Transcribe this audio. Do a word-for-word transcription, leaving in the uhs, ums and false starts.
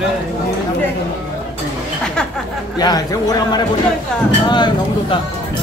야, 제가 오래간만에 보니까 아, 너무 좋다.